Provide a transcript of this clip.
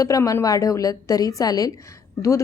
प्रमाण वाढवलं तरी चालेल. दूध.